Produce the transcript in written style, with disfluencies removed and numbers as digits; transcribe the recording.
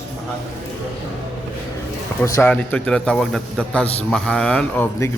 Kung saan ito ay tinatawag na the Taj Mahal of Negros.